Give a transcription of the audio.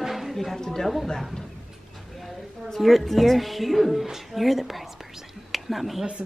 You'd have to double that. You're huge. You're the price person, not me.